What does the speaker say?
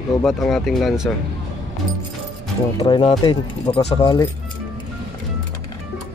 Lobat ang ating Lancer. So, try natin, baka sakali.